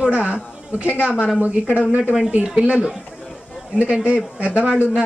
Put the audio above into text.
కూడా ముఖ్యంగా మనము ఇక్కడ ఉన్నటువంటి పిల్లలు, ఎందుకంటే పెద్దవాళ్ళు ఉన్నారు.